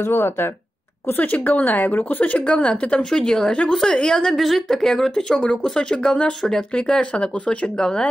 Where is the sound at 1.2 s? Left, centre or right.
Left.